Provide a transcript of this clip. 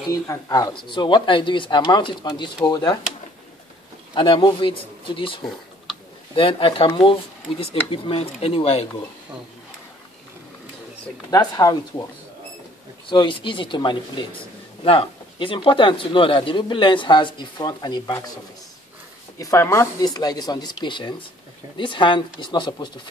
In and out. So what I do is I mount it on this holder and I move it to this hole. Then I can move with this equipment anywhere I go. That's how it works. So it's easy to manipulate. Now, it's important to know that the Ruby lens has a front and a back surface. If I mount this like this on this patient, this hand is not supposed to